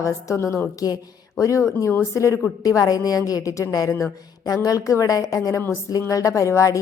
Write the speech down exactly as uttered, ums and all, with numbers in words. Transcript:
അവസ്ഥ ഒന്ന് നോക്കിയേ. ഒരു ന്യൂസിലൊരു കുട്ടി പറയുന്നത് ഞാൻ കേട്ടിട്ടുണ്ടായിരുന്നു, ഞങ്ങൾക്കിവിടെ അങ്ങനെ മുസ്ലിങ്ങളുടെ പരിപാടി.